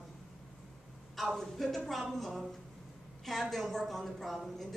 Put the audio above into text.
I would put the problem up, have them work on the problem.